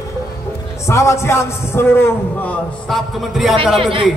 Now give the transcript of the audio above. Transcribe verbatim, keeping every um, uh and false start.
Selamat siang seluruh uh, staf Kementerian Dalam Negeri.